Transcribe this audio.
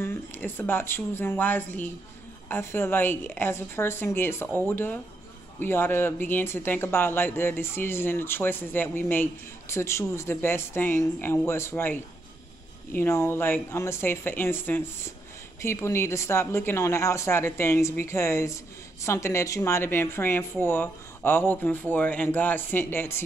It's about choosing wisely. I feel like as a person gets older, we ought to begin to think about like the decisions and the choices that we make to choose the best thing and what's right. You know, like I'm going to say, for instance, people need to stop looking on the outside of things, because something that you might have been praying for or hoping for, and God sent that to